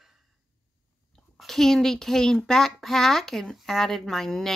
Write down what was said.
Candy cane backpack and added my